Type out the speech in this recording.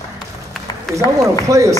Is I want to play a